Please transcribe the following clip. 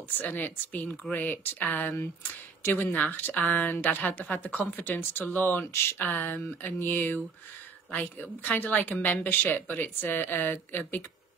And it's been great doing that. And I've had the confidence to launch a new, like kind of like a membership, but it's a big